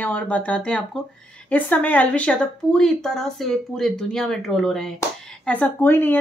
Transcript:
और बताते हैं आपको, इस समय एल्विश यादव पूरी तरह से पूरे दुनिया में ट्रोल हो रहे हैं। ऐसा कोई नहीं है।